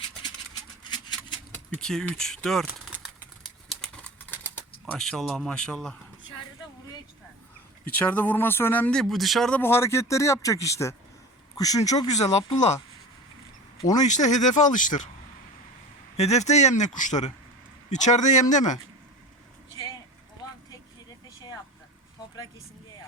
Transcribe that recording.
2, 3, 4. Maşallah maşallah. İçeride de vuruyor iki tane. İçeride vurması önemli değil. Bu dışarıda bu hareketleri yapacak işte. Kuşun çok güzel Abdullah. Onu işte hedefe alıştır. Hedefte yemle kuşları. İçeride yemleme. Şey, babam tek hedefe şey yaptı. Toprak yesin diye yaptı.